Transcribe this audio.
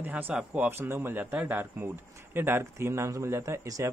यहाँ से आपको ऑप्शन मिल जाता है डार्क मोड या डार्क थीम नाम से मिल जाता है, इसे आप।